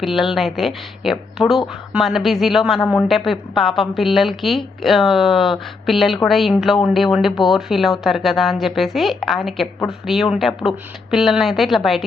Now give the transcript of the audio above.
పిల్లల్ని అయితే ఎప్పుడు మన బిజీలో మనం ఉంటే పాపం పిల్లలు కూడా ఇంట్లో ఉండి ఉండి బోర్ ఫీల్ అవుతారు కదా అని చెప్పేసి ఆయనకి ఎప్పుడు ఫ్రీ ఉంటే అప్పుడు పిల్లల్ని అయితే ఇట్లా బయటికి.